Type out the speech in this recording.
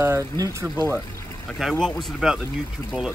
NutriBullet. Okay, what was it about the NutriBullet